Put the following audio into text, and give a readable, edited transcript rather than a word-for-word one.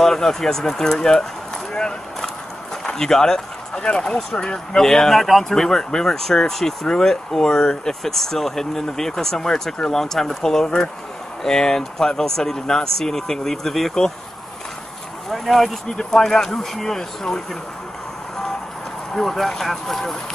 I don't know if you guys have been through it yet. You got it? I got a holster here. No, we have not gone through. We weren't sure if she threw it or if it's still hidden in the vehicle somewhere. It took her a long time to pull over, and Platteville said he did not see anything leave the vehicle. Right now, I just need to find out who she is so we can deal with that aspect of it.